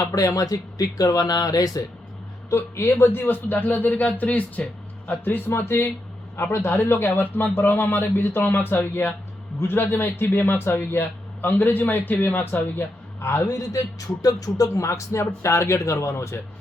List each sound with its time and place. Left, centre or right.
0.1 s speech: left
2.5 s speech: left
11.4 s speech: left
13.6 s speech: left